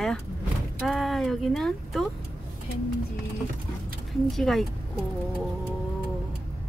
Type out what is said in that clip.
아, 여기는 또 펜지가 있고.